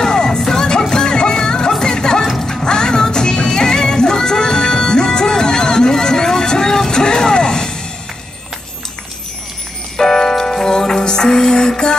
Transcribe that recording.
この世界。